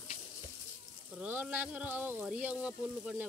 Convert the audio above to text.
रहर लागेर अब हरियो पोल्नु पर्ने।